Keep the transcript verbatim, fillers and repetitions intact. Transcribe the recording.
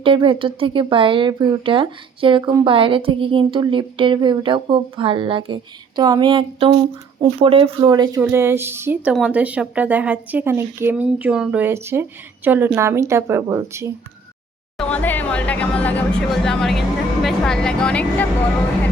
লিফটের ভেতর থেকে বাইরের ভিউটা সেরকম, বাইরে থেকে কিন্তু লিফটের ভিউটাও খুব ভাল লাগে। তো আমি একদম উপরের ফ্লোরে চলে এসেছি, তোমাদের সবটা দেখাচ্ছি। এখানে গেমিং জোন রয়েছে, চলো নামি, তারপর বলছি। তোমাদের এই মলটা কেমন লাগে অবশ্যই বলবে। আমার কিন্তু বেশ ভালো লাগে, অনেকটা বড়। এখানে।